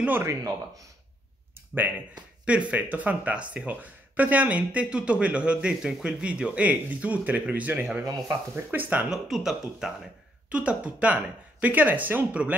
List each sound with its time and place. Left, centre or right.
0.2 s speech: right
1.8 s speech: right
9.1 s speech: centre
10.5 s speech: centre